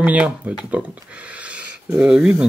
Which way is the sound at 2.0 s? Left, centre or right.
Right.